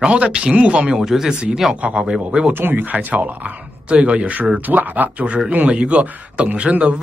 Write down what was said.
然后在屏幕方面，我觉得这次一定要夸夸 vivo，vivo 终于开窍了啊！这个也是主打的，就是用了一个等身的。